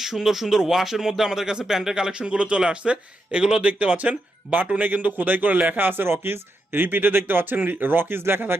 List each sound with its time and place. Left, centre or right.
0.0 s speech: centre
2.2 s speech: right
3.6 s speech: right
4.8 s speech: right
6.8 s speech: right